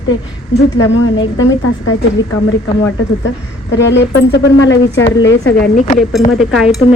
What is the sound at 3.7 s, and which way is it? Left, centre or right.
Speech, left.